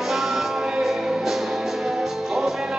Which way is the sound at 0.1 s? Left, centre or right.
Centre.